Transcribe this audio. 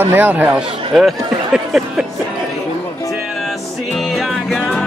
In the outhouse. Tennessee, I got.